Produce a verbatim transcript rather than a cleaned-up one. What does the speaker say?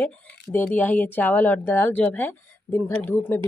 दे दिया है ये चावल और दाल जो है दिन भर धूप में।